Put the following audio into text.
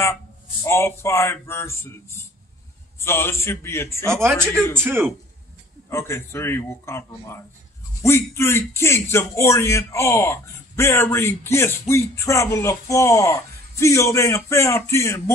All five verses. So this should be a treat. Why don't you do two? Okay, three. We'll compromise. We three kings of Orient are, bearing gifts we travel afar, field and fountain.